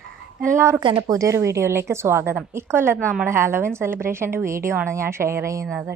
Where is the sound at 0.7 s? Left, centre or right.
Right.